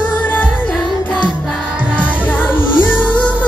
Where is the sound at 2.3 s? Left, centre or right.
Centre.